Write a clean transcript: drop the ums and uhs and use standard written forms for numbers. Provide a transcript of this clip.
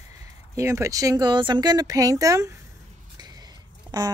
He even put shingles. I'm going to paint them.